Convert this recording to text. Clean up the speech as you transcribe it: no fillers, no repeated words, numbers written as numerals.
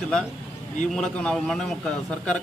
ಇಲ್ಲ. ಈ ಮೂಲಕ ನಾವು ಮನೆ ಸರ್ಕಾರ.